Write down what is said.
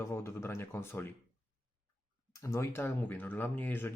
Do wybrania konsoli. No i tak jak mówię, no dla mnie, jeżeli